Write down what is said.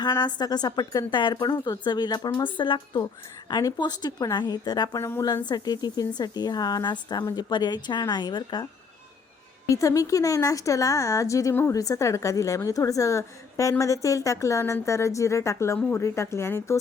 हा नाश्ता कसा पटकन तयार पण होतो, चवीला पण मस्त लागतो आणि पौष्टिक पण आहे. तर आपण मुलांसाठी टिफिनसाठी हा नाश्ता म्हणजे पर्याय छान आहे बरं का. इथं मी की नाही नाश्त्याला जिरी मोहरीचा तडका दिला आहे. म्हणजे थोडंसं पॅनमध्ये तेल टाकलं, नंतर जिरं टाकलं, मोहरी टाकली आणि तो.